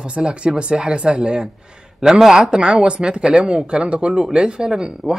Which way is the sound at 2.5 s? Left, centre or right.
Right.